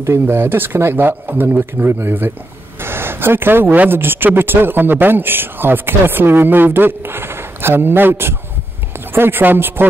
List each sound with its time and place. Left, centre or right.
0.3 s a man's voice: right
2.8 s a sound: right
3.6 s speech: right
4.0 s a man's voice: right